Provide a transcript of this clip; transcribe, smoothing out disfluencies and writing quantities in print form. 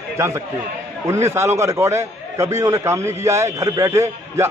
जान सकते हैं। 19 सालों का रिकॉर्ड है, कभी इन्होंने काम नहीं किया है। घर बैठे या।